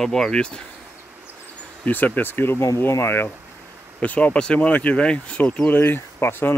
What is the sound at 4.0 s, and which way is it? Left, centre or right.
Speech, left.